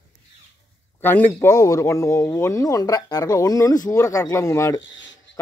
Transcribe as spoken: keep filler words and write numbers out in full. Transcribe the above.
கண்ணுக்கு போக ஒரு ஒன்று ஒன்று ஒன்றரை கறக்கலாம். ஒன்று ஒன்று சூற கறக்கலாம் உங்கள் மாடு.